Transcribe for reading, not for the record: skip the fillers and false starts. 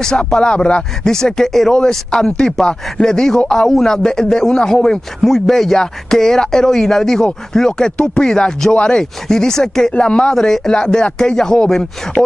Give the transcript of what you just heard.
Esa palabra dice que Herodes Antipa le dijo a una joven muy bella que era heroína, le dijo: lo que tú pidas yo haré. Y dice que la madre de aquella joven,